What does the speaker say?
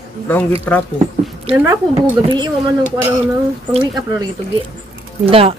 Dong gitrapo. Nanrapo buko gabi wa man ang kuan na pang wake up ra lagi tugi. Da.